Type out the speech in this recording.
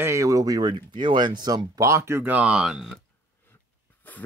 Today we'll be reviewing some Bakugan.